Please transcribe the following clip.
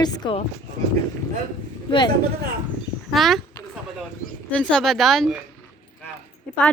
Ko. When? Ha? Dun sa Badon? E paano?